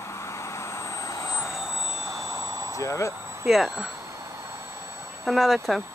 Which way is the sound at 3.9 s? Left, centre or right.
Right.